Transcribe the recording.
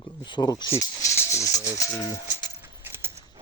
46 виходить її.